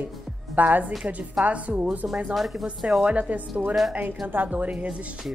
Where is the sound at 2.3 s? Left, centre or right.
Centre.